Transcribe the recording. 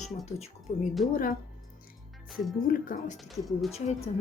Шматочку помідора, цибулька, ось такі получаються.